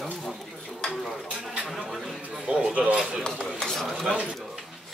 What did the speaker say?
뭐가 먼저 나왔어, 이거 뭐야?